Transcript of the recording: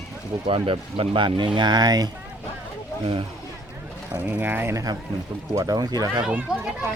อุปกรณ์แบบบ้านๆง่ายๆ เออ เอาง่ายๆนะครับนี่คนขวดเอาจังซี่แหละครับผม